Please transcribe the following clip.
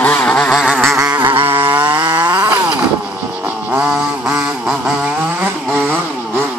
(no speech)